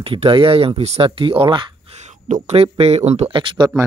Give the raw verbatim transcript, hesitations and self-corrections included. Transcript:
Budidaya yang bisa diolah untuk keripik, untuk ekspor.